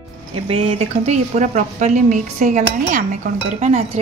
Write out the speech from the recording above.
ଏବେ ଦେଖନ୍ତୁ, ଇଏ ପୁରା ପ୍ରପରଲି ମିକ୍ସ ହେଇଗଲାଣି। ଆମେ କ'ଣ କରିବା ନା ଏଥିରେ